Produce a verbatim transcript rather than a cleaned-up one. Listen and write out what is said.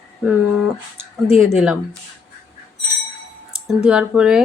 দিয়ে দিলাম। দেওয়ার পরে।